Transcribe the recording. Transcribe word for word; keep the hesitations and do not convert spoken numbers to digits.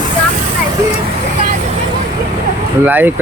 Like.